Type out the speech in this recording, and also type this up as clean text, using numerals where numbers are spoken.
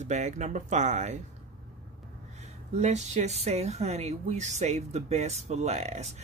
Bag number 5. Let's just say, honey, we saved the best for last.